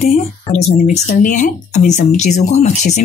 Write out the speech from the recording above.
हैं और इसमें मैंने मिक्स कर लिया है। अब इन सब चीज़ों को हम अच्छे से।